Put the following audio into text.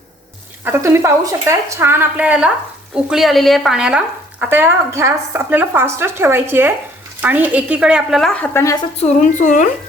आता तुम्ही पाहू शकताय, छान आपल्या याला उकळी आलेली आहे पाण्याला. आता या गॅस आपल्याला फास्टच ठेवायची आहे आणि एकीकडे आपल्याला हाताने असं चुरून चुरून.